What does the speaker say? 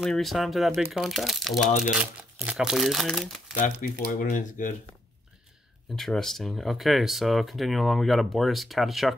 Re-sign him to that big contract? A while ago. Like a couple years maybe? Back before when it was good. Interesting. Okay, so continuing along, we got a Boris Katchouk